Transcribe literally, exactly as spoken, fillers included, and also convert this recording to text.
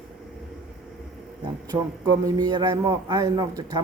ทางช่องก็ไม่มีอะไรมอบให้นอกจากคำ